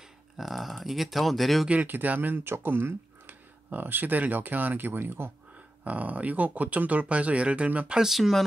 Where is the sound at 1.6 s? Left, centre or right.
Right.